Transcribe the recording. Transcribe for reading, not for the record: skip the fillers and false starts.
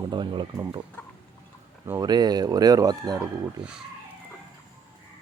மட்டும் வாங்கி வளர்க்கணும் ப்ரோ. ஒரே ஒரே ஒரு வாத்து தான் இருக்குது வீட்டில்.